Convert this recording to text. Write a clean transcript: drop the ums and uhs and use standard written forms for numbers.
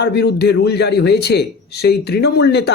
বিরুদ্ধে রুল জারি হয়েছে সেই তৃণমূল নেতা।